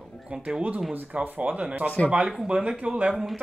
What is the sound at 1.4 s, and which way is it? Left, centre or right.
Speech, right.